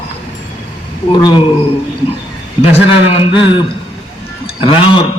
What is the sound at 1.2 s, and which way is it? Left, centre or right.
Speech, centre.